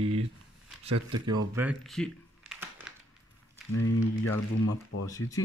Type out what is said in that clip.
Set che ho vecchi negli album appositi.